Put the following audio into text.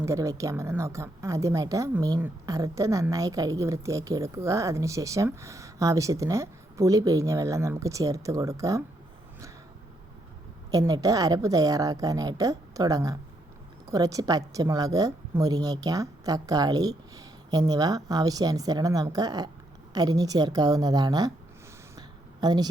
കറി വയ്ക്കാമെന്ന് നോക്കാം. ആദ്യമായിട്ട് മീൻ അറുത്ത് നന്നായി കഴുകി വൃത്തിയാക്കി എടുക്കുക. അതിനുശേഷം ആവശ്യത്തിന് പുളി പിഴിഞ്ഞ വെള്ളം നമുക്ക് ചേർത്ത് കൊടുക്കാം. എന്നിട്ട് അരപ്പ് തയ്യാറാക്കാനായിട്ട് തുടങ്ങാം. കുറച്ച് പച്ചമുളക്, മുരിങ്ങയ്ക്ക, തക്കാളി എന്നിവ ആവശ്യാനുസരണം നമുക്ക് അരിഞ്ഞു ചേർക്കാവുന്നതാണ്. അതിന്.